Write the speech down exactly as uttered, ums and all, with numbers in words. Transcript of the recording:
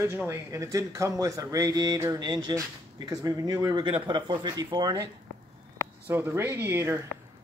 Originally, and it didn't come with a radiator and engine because we knew we were gonna put a four fifty-four in it. So the radiator